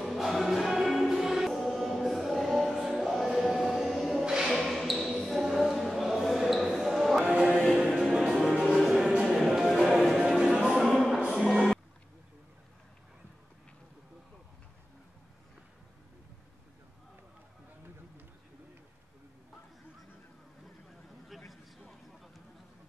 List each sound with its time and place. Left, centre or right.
0.0 s music: centre
4.2 s music: centre
4.5 s basketball bounce: centre
7.6 s music: centre
9.1 s music: right
9.4 s music: centre
10.4 s music: centre
11.2 s music: centre
21.3 s a sound: centre